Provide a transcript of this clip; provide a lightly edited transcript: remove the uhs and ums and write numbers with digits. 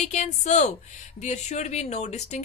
Can serve. There should be no distinction.